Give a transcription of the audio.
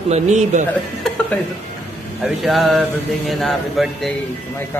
Maniba. I wish you a birthday and happy birthday to my.